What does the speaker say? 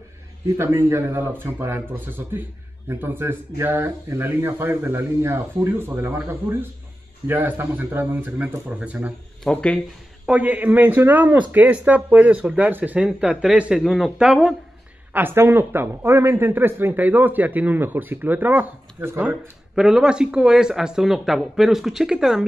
Y también ya le da la opción para el proceso TIG. Entonces ya en la línea Fire de la línea Furious o de la marca Furious, ya estamos entrando en un segmento profesional. Ok. Oye, mencionábamos que esta puede soldar 60-13 de un octavo hasta un octavo. Obviamente en 332 ya tiene un mejor ciclo de trabajo, Es correcto. ¿No? Pero lo básico es hasta un octavo. Pero escuché que también